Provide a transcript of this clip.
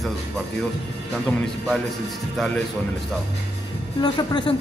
De sus partidos, tanto municipales, distritales o en el estado. Los representantes.